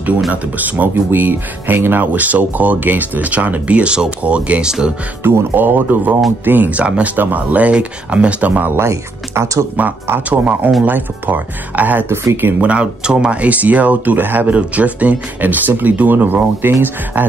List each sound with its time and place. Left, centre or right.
0.3 s speech: right; by 4.9 s centre
5.5 s speech: right
8.7 s speech: right
10.3 s speech: right
12.4 s speech: right
12.6 s speech: centre
13.4 s speech: right